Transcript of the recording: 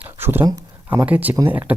সুতরাং আমাকে যে কোনো একটা।